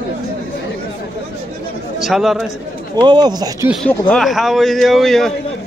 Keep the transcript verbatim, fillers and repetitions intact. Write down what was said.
شحال الرئيس؟ وهو فضحتو السوق. حاوي يا ويا.